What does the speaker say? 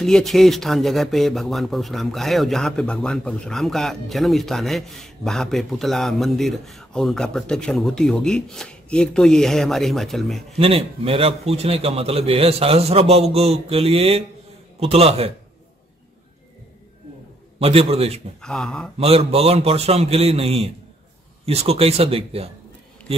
इसलिए 6 स्थान जगह पे भगवान परशुराम का है और जहाँ पे भगवान परशुराम का जन्म स्थान है वहाँ पे पुतला, मंदिर और उनका प्रत्यक्ष अनुभूति होगी। एक तो ये है हमारे हिमाचल में। नहीं, मेरा पूछने का मतलब ये है, सहस्रबाहु के लिए पुतला है मध्य प्रदेश में, हाँ, मगर भगवान परशुराम के लिए नहीं है। इसको कैसा देखते हैं आप? ये?